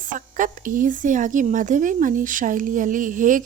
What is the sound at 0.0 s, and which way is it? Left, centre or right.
A woman's voice, right.